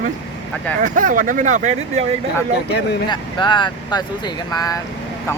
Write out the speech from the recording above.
เข้าใจ วันนั้นไม่น่าแพ้นิดเดียวเองนะ อยากแก้มือไหม เนี่ยก็ต่อยสูสีกันมาสอง